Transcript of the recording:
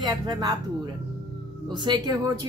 É prematura. Eu sei que eu vou te